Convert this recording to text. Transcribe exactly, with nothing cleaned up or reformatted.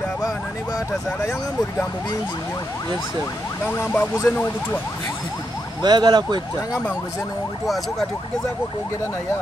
Abaana ne baatazaala, yaŋŋamba ebigambo bingi nnyo. Yes, sir. Naŋŋamba aguze n'obutwa. Bayagala kwetta. Naŋŋamba nguze n'obutwa, so kati okugezaako okwogera naye.